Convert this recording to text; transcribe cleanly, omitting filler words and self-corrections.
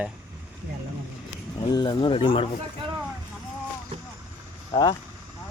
ಎಲ್ಲನೂ ರೆಡಿ ಮಾಡಬೇಕು. ಹಾಂ.